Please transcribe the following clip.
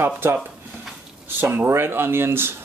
Chopped up some red onions.